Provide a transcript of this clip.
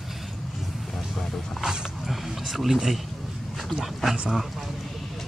ស្រួលលេងអីយ៉ាតាំងស។